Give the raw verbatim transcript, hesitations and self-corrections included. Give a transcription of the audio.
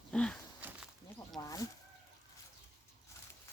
นี่ผักหวาน